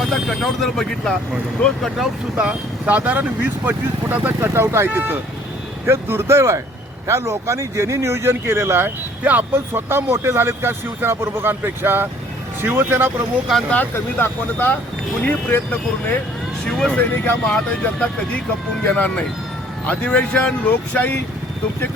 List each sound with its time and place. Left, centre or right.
0.1 s speech: centre
2.4 s speech: centre
13.9 s speech: left
16.6 s speech: centre
16.9 s speech: left